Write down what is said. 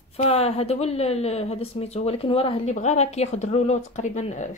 فهذا هو هذا سميتو، ولكن هو راه اللي بغى راه كياخذ ال rouleau تقريبا.